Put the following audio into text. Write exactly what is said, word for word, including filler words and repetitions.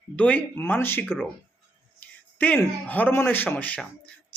দুই, মানসিক রোগ। তিন, হরমোনের সমস্যা।